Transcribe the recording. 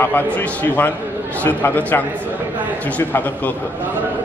爸爸最喜欢是他的长子，就是他的哥哥。